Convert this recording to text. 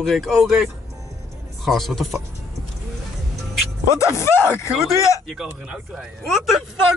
Rick, oh Rick. Gast, what the fuck? What the fuck? Hoe doe je? Je kan geen auto rijden. What the fuck?